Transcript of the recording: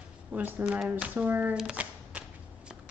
Was the Nine of Swords.